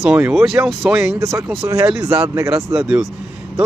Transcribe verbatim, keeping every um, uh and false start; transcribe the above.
Sonho. Hoje é um sonho ainda, só que um sonho realizado, né? Graças a Deus. Então,